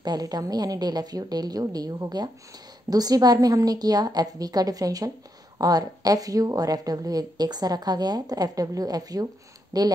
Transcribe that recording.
पहले टर्म में, यानी del F U del U d U हो गया। दूसरी बार में हमने किया एफ वी का डिफरेंशियल और एफ यू और एफ डब्ल्यू एक सा रखा गया है, तो F W F U del।